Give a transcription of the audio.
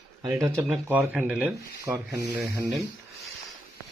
আর এটা হচ্ছে আপনার কর্ক হ্যান্ডেলের হ্যান্ডেল।